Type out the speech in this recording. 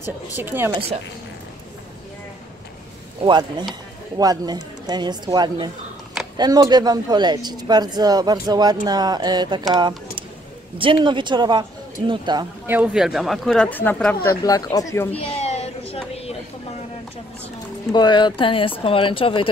Psikniemy się. Ładny, ładny, ten jest ładny. Ten mogę Wam polecić. Bardzo, bardzo ładna taka dzienno-wieczorowa nuta. Ja uwielbiam. Akurat naprawdę Black Opium. Dwie różowe i pomarańczowe są. Bo ten jest pomarańczowy i to